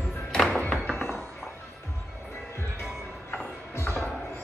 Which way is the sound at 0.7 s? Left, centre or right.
Centre.